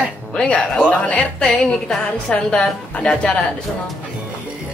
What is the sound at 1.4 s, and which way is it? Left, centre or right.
Speech, centre.